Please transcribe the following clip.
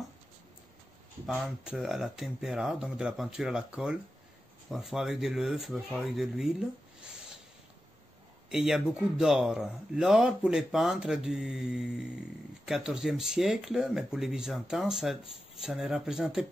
Peinte à la tempera, donc de la peinture à la colle, parfois avec de l'œuf, parfois avec de l'huile. Et il y a beaucoup d'or. L'or pour les peintres du XIVe siècle, mais pour les Byzantins, ça ne représentait